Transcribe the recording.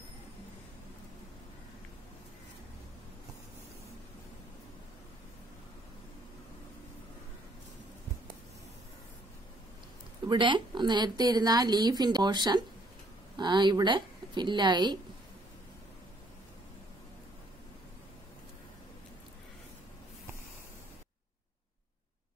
ഇവിടെ നേരത്തെ ഇരുന്ന ലീഫിന്റെ പോർഷൻ ഇവിടെ ഫില്ലായി.